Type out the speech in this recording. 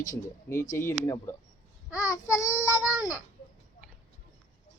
నీ చెయ్యి ఇరిగినప్పుడు. చల్లగా ఉన్నా.